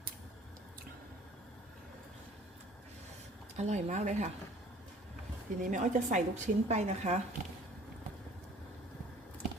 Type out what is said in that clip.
อร่อยมากเลยค่ะ ทีนี้แม่อ้อยจะใส่ลูกชิ้นไปนะคะ